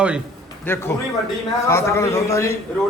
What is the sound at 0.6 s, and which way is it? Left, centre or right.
A man's voice, centre.